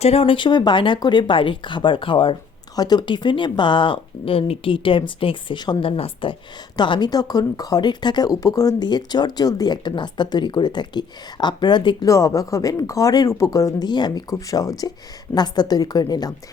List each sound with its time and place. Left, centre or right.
0.3 s speech: left
0.9 s a woman's voice: left
2.7 s a woman's voice: left
7.1 s speech: left
12.0 s speech: left
13.8 s speech: left
14.3 s speech: left